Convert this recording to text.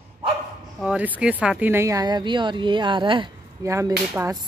और इसके साथ ही नहीं आया अभी, और ये आ रहा है यहाँ मेरे पास।